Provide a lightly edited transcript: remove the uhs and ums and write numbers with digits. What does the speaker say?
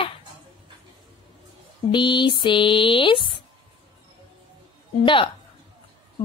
D says D.